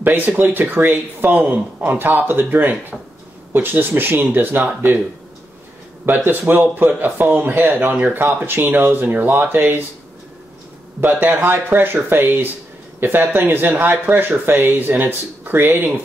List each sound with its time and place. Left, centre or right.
0.0 s speech: right
6.0 s speech: right
11.0 s speech: right